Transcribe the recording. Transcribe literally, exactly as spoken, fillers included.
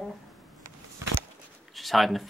She's hiding a